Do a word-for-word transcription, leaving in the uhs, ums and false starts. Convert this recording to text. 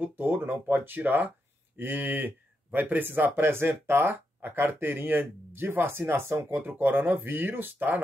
Todo, não pode tirar. E vai precisar apresentar a carteirinha de vacinação contra o coronavírus, tá?